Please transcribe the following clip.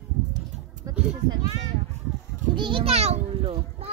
Ba't siya send sa'yo? Hindi ikaw. Ulo.